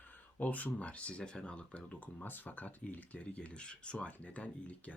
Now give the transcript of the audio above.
Olsunlar, size fenalıkları dokunmaz fakat iyilikleri gelir. Sual: neden iyilik gelmez?